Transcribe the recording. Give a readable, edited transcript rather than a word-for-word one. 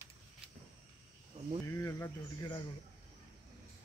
ಎಲ್ಲ ದೊಡ್ಡ ಗಿಡಗಳು.